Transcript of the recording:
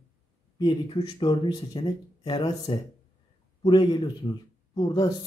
1, 2, 3, 4. seçenek Erase. Buraya geliyorsunuz. Burada.